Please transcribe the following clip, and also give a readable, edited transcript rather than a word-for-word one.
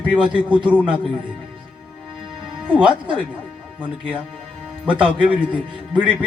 પીવાથી કૂતરું ના કરડે. હું વાત કરે મને કે આ બતાવ કેવી રીતે બીડી.